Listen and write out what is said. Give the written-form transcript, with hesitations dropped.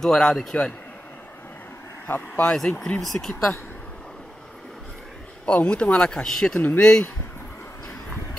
Dourada aqui, olha. Rapaz, é incrível isso aqui, tá? Ó, muita malacacheta no meio.